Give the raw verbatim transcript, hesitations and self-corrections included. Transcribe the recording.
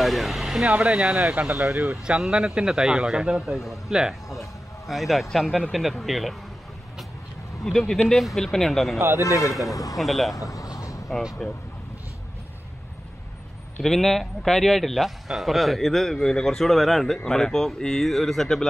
കാര്യമാണ്. പിന്നെ അവിടെ ഞാൻ കണ്ടല്ലോ ഒരു ചന്ദനത്തിന്റെ തൈകളൊക്കെ അല്ലേ? ഇതാ ചന്ദനത്തിന്റെ തൈകള്. ഇത് ഇതിന്റെയും വിൽപ്പനയുണ്ടോ നിങ്ങൾ? അതിന്റെ വിൽപ്പന ഉണ്ടല്ലേ? ഓക്കെ. ഇത് പിന്നെ കാര്യമായിട്ടില്ല, കുറച്ച് ഇത് പിന്നെ കുറച്ചുകൂടെ വരാനുണ്ട്. നമ്മളിപ്പോ ഈ ഒരു സെറ്റപ്പിൽ.